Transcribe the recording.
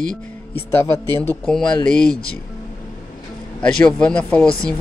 Estava tendo com a Lady. A Giovana falou assim: